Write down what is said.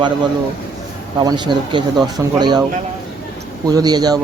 বলো বাবা নৃসিংহদেবকে এসে দর্শন করে যাও, পুজো দিয়ে যাও।